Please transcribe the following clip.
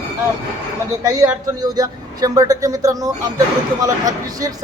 म्हणजे काही अडचण येऊ द्या, 100% मित्रांनो, आमच्याकडून तुम्हाला खात्रीशीर.